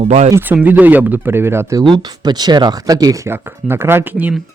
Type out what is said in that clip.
Mobile. І в цьому відео я буду перевіряти лут в печерах, таких як на Кракені.